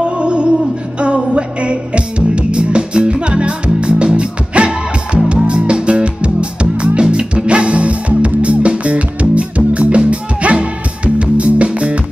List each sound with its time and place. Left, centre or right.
0.0 s music: right